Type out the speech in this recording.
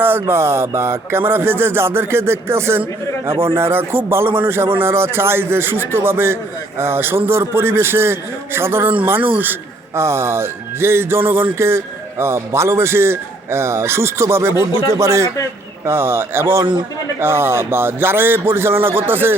বা ক্যামেরা ফেজে যাদেরকে দেখতেছেন এবং এরা খুব ভালো মানুষ এবং এরা চায় যে সুস্থভাবে সুন্দর পরিবেশে সাধারণ মানুষ যেই জনগণকে ভালোবেসে সুস্থভাবে ভোট দিতে পারে এবং বা যারাই পরিচালনা করতেছে।